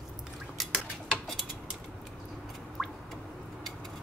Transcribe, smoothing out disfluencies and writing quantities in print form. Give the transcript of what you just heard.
(no speech)